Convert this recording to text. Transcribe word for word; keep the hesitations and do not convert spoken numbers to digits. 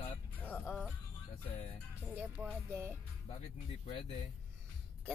Oo. Kasi? Hindi pwede. Bakit hindi pwede?